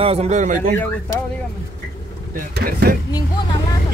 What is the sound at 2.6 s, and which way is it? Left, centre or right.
Speech, right.